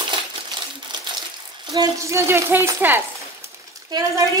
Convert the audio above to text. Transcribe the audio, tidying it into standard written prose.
She's gonna do a taste test. Kayla's already